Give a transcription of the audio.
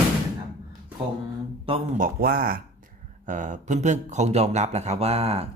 นะครับ คงต้องบอกว่า เพื่อนๆคงยอมรับแหละครับว่า